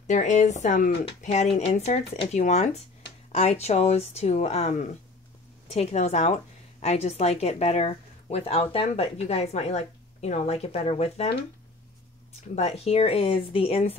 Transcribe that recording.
There is some padding inserts if you want. I chose to take those out. I just like it better without them, but you guys might like it better with them. But here is the inside.